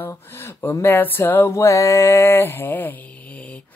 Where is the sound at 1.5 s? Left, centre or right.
Left.